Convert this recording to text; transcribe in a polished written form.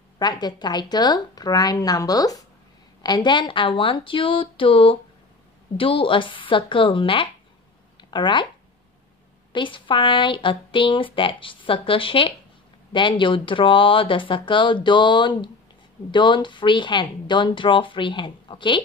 Write the title, prime numbers. And then I want you to do a circle map. Alright? Please find a things that circle shape. Then you draw the circle. Don't freehand. Don't draw freehand. Okay?